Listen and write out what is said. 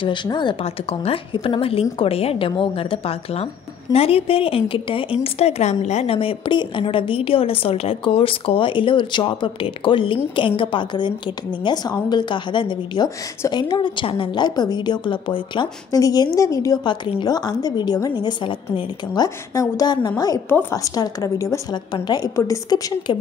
அதை பார்த்துக்கோங்க. இப்போ நம்ம லிங்க்கோடைய டெமோங்கிறத பார்க்கலாம். நிறைய பேர் என்கிட்ட இன்ஸ்டாகிராமில் நம்ம எப்படி என்னோடய வீடியோவில் சொல்கிற கோர்ஸ்க்கோ இல்லை ஒரு ஜாப் அப்டேட்க்கோ லிங்க் எங்கே பார்க்குறதுன்னு கேட்டிருந்தீங்க. ஸோ அவங்களுக்காக தான் இந்த வீடியோ. ஸோ என்னோடய சேனலில் இப்போ வீடியோக்குள்ளே போய்க்கலாம். நீங்கள் எந்த வீடியோ பார்க்குறீங்களோ அந்த வீடியோவை நீங்கள் செலக்ட் பண்ணிக்கோங்க. நான் உதாரணமாக இப்போது ஃபஸ்ட்டாக இருக்கிற வீடியோவை செலக்ட் பண்ணுறேன். இப்போ டிஸ்கிரிப்ஷனுக்கு.